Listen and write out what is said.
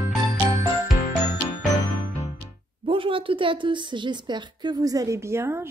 Bonjour à toutes et à tous, j'espère que vous allez bien.